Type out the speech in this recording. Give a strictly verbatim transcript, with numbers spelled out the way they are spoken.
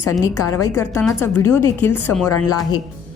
पोलिसांनी कारवाई करतानाचा व्हिडिओ देखील समोर आणला आहे.